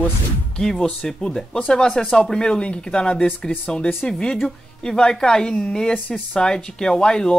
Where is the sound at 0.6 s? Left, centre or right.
Centre.